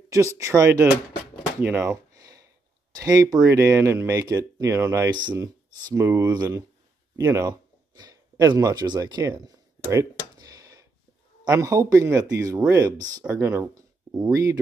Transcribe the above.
Just try to, you know, taper it in and make it, you know, nice and smooth and, you know, as much as I can, right? I'm hoping that these ribs are going to